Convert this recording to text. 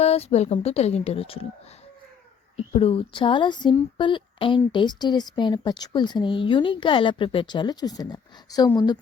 Welcome to తెలుగింటి రుచులు. ఇప్పుడు చాలా simple and tasty recipe అయిన పచ్చి పులుసుని యూనిక్గా ఎలా ప్రిపేర్ చేయాలో చూస్తున్నాం. సో ముందు